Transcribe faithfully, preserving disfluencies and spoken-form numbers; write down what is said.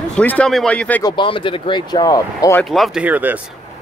Please tell me why you think Obama did a great job. Oh, I'd love to hear this.